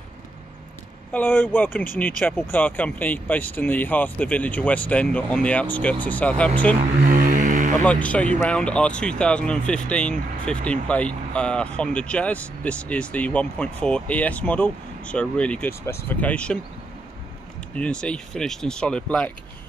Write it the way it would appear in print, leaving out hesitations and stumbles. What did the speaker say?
Hello, welcome to Newchapel Car Company, based in the heart of the village of West End on the outskirts of Southampton. I'd like to show you around our 2015 15 plate Honda Jazz. This is the 1.4 ES model, so a really good specification. You can see, finished in solid black.